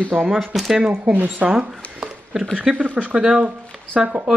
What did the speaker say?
Įdomu, aš pasiėmiau humuso ir kažkaip ir kažkodėl sako, o.